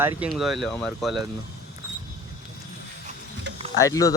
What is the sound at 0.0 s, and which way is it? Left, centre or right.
Speech, centre.